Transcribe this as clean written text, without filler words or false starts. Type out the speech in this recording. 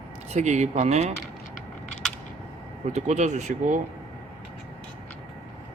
새 계기판에 볼트 꽂아주시고.